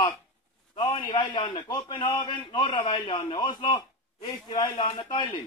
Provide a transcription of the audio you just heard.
Taani väljaanne Kopenhaagen, Norra väljaanne Oslo, Eesti väljaanne Tallinn.